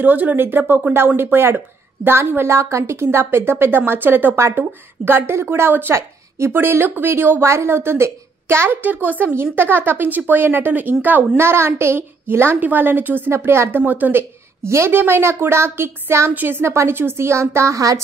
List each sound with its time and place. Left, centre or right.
0.0 s a woman's voice: right
8.8 s a woman's voice: right
11.3 s a woman's voice: right
12.5 s a woman's voice: right
14.6 s a woman's voice: right
16.3 s a woman's voice: right
17.7 s a woman's voice: right